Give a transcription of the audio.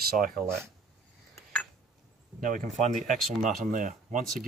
Recycle that. Now we can find the axle nut in there. Once again,